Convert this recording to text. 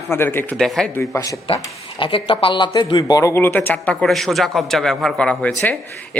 আপনাদেরকে একটু দেখাই দুই পাশেরটা। এক একটা পাল্লাতে দুই বড়গুলোতে চারটা করে সোজা কবজা ব্যবহার করা হয়েছে।